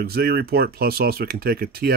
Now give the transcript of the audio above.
Auxiliary port, plus also it can take a TF.